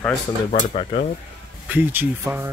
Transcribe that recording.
Price and they brought it back up. PG5